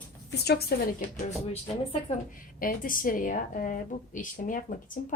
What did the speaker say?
Biz çok severek yapıyoruz bu işlemi. Sakın dışarıya bu işlemi yapmak için.